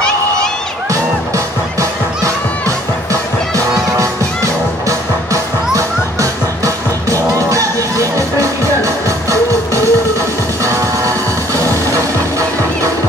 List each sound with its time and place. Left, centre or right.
3.1 s music: right
11.9 s music: right